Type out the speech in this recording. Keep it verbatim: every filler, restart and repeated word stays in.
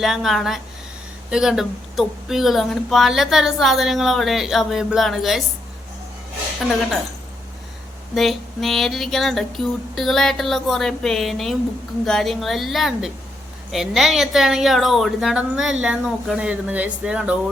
എല്ലാം കാണാൻ. ഇത് കണ്ടോ, തൊപ്പികൾ, അങ്ങനെ പലതരം സാധനങ്ങൾ അവിടെ അവൈലബിൾ ആണ് ഗൈസ്. കണ്ടോ കണ്ടോ, ദേ നേരിരിക്കണുണ്ട്. ക്യൂട്ടുകളായിട്ടുള്ള കുറേ പേനയും ബുക്കും കാര്യങ്ങളും എല്ലാം ഉണ്ട്. എന്റെ അനിയത്താണെങ്കിൽ അവിടെ ഓടി നടന്ന് എല്ലാം നോക്കണായിരുന്നു ഗൈസ്. ദേ കണ്ടോ.